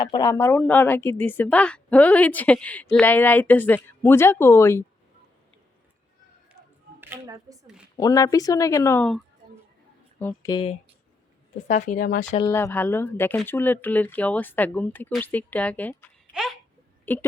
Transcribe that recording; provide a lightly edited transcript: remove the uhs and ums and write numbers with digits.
তারপর আমার অন্য নাকি দিছে, বাহ হয়েছে লাইরাইতেছে। মুজা কই? ওনার পিছনে কেন? ওকে, তো সাফিরা মাশাল্লাহ ভালো। দেখেন চুলের টুলের কি অবস্থা, ঘুম থেকে উঠছে একটু আগে, একটু।